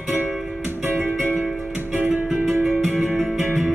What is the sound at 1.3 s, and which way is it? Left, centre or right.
Music, centre.